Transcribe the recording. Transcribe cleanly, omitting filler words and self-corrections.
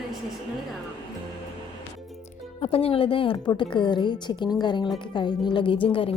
വിശേഷങ്ങൾ കാണാം. അപ്പം ഞങ്ങളിത് എയർപോർട്ടിൽ കയറി ചെക്കിനും കാര്യങ്ങളൊക്കെ കഴിഞ്ഞ് ലഗേജും കാര്യങ്ങളും.